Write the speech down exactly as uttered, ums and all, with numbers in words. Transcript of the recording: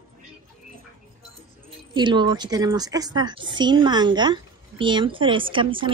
Y luego aquí tenemos esta sin manga, bien fresca, mis amigos.